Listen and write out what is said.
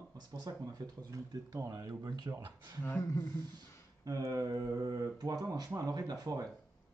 C'est pour ça qu'on a fait 3 unités de temps là, et au bunker là. Ouais. Pour atteindre un chemin à l'orée de la forêt.